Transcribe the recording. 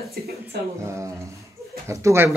चलो। हाँ। और तू काई?